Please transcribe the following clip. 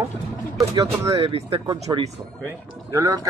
Y otro de bistec con chorizo. Okay. Yo le digo que